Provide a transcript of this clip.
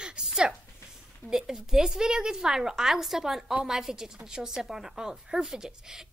So, if this video gets viral, I will step on all my fidgets and she'll step on all of her fidgets.